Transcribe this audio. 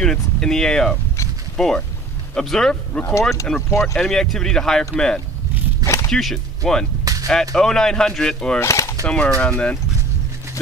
Units in the AO. 4. Observe, record, and report enemy activity to higher command. Execution. 1. At 0900, or somewhere around then,